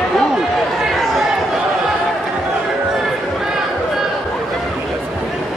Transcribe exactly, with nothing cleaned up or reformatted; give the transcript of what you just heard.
Ooh.